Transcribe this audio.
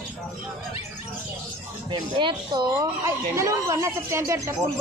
September. Ito, ay, 2 buwan na, September, 3 buwan.